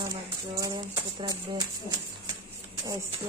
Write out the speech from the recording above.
Maggiore potrebbe essere.